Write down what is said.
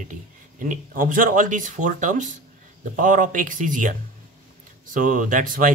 And observe all these four terms, the power of x is n. So that's why.